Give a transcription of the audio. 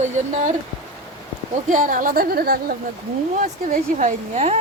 ওই জন্য আর ওকে আর আলাদা করে রাখলাম না। ঘুমও আজকে বেশি হয়নি। হ্যাঁ।